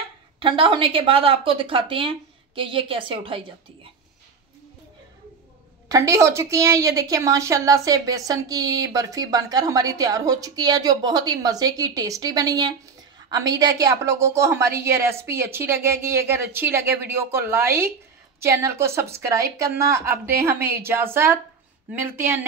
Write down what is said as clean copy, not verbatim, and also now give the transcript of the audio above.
ठंडा होने के बाद आपको दिखाते हैं कि ये कैसे उठाई जाती है। ठंडी हो चुकी हैं। ये देखिए माशाल्लाह से बेसन की बर्फ़ी बनकर हमारी तैयार हो चुकी है, जो बहुत ही मज़े की टेस्टी बनी है। उम्मीद है कि आप लोगों को हमारी ये रेसिपी अच्छी लगेगी। अगर अच्छी लगे वीडियो को लाइक, चैनल को सब्सक्राइब करना। अब दें हमें इजाज़त, मिलते हैं।